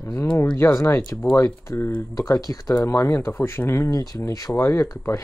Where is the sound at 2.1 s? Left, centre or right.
Left.